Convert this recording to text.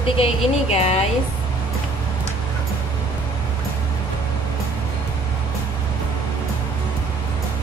Jadi kayak gini guys.